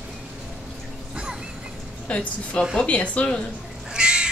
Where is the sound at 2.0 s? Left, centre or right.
Left.